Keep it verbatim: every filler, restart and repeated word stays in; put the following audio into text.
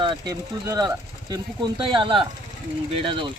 Tempo जर आला, tempo कोणताही आला अं, बेडाजवळ.